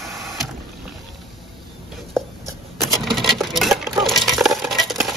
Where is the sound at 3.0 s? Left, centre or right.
Centre.